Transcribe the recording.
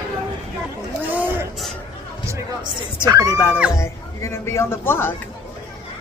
What? This is Tiffany, by the way. You're gonna be on the vlog.